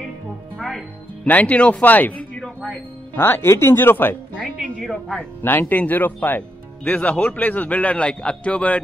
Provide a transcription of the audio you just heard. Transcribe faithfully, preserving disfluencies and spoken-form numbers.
nineteen oh five. Huh? eighteen oh five. nineteen oh five. nineteen oh five. This the whole place was built in like October.